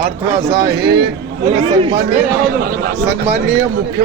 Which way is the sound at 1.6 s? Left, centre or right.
Right.